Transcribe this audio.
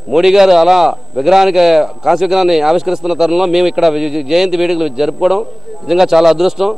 మోడీ గారు అలా విగ్రహానికి కాంస్య విగ్రహాన్ని ఆవిష్కరిస్తున్న తరుణంలో మేము ఇక్కడ జయంతి వేడుకలు జరుపుకోవడం నిజంగా చాలా అదృష్టం.